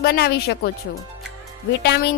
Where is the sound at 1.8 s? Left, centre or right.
Left.